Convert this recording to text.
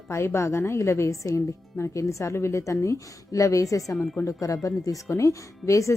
పై భాగాన ఇలా వేసేయండి. మనకి ఎన్నిసార్లు వీలైతే అన్ని ఇలా వేసేసామనుకోండి, ఒక రబ్బర్ని తీసుకొని వేసే.